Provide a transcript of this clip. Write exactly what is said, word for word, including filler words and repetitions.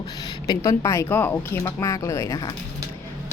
เป็นต้นไปก็โอเคมาก ๆ เลยนะคะ